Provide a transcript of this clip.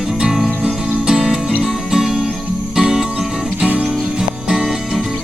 (no speech)